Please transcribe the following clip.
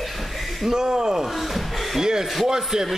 Ну, есть 8.